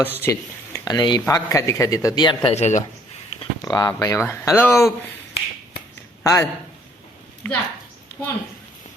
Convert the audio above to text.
વ્યવસ્થિત. અને એ ભાગ ખાતી ખાતી તો તૈયાર થાય છે જો. વાહ ભાઈ વાહ. હેલો, હાલ. જા ફોન.